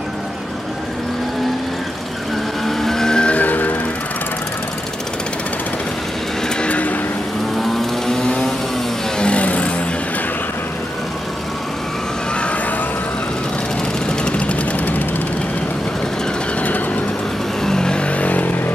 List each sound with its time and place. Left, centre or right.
2.6 s music: centre
3.3 s music: left
6.6 s vehicle: left
8.1 s vehicle: centre
9.2 s a sound: left
14.4 s vehicle: left
17.6 s a sound: centre; by 18.5 s left